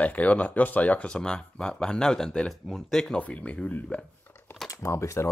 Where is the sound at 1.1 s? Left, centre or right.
Centre.